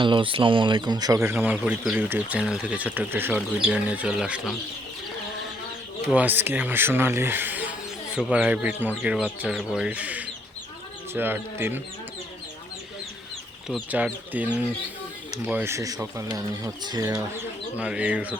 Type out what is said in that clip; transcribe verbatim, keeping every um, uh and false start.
Hello, আসসালামু আলাইকুম। শখের খামার ফরিদপুর ইউটিউব চ্যানেল থেকে ছোট্ট একটা শর্ট ভিডিও নিয়ে চলে আসলাম। তো আজকে আমার সোনালি সুপার হাইব্রিড মুরগির বাচ্চার বয়স চার দিন। তো চার দিন বয়সে সকালে আমি হচ্ছে আপনার এই ওষুধ।